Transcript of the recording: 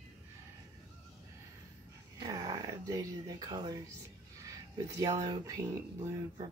Yeah, I updated the colors with yellow, pink, blue, purple.